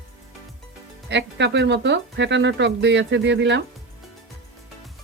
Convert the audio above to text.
1 কাপের মতো ফেটানো টক দই আছে, দিয়ে দিলাম।